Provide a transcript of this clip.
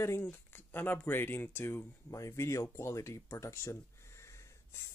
Getting an upgrade into my video quality production.